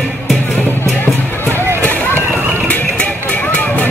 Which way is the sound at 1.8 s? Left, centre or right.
Left.